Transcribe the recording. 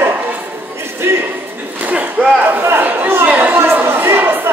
И жди. Да.